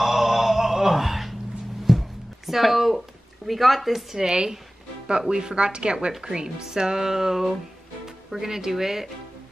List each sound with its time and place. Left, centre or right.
0.0 s mantra: centre
1.9 s music: centre
3.4 s speech: centre
4.2 s a woman's voice: centre